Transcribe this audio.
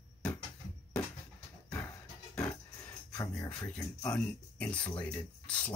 From your freaking uninsulated